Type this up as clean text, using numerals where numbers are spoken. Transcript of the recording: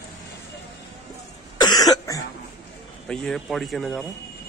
ये है पौड़ी के नज़ारा।